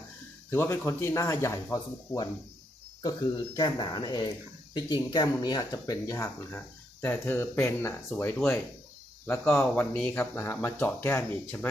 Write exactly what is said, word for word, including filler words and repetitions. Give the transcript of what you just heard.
ถือว่าเป็นคนที่หน้าใหญ่พอสมควร ก็คือแก้มหนานั่นเองที่จริงแก้มตรงนี้จะเป็นยากนะฮะแต่เธอเป็นอ่ะสวยด้วย แล้วก็วันนี้ครับนะฮะมาเจาะแก้มอีกใช่ไหม